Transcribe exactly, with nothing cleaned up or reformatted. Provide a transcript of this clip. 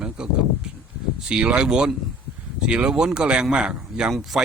มันก็เกือบ สี่ร้อย โวลต์ สี่ร้อย โวลต์ก็แรงมาก อย่างไฟ